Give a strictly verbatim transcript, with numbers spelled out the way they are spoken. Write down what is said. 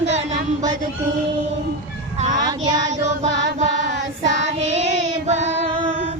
ನಂ ಬದುಕು ಆಗ್ಯಾದೋ ಬಾಬಾ ಸಾಹೇಬ.